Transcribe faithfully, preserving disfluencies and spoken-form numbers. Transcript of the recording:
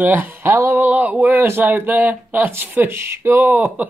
A hell of a lot worse out there, that's for sure.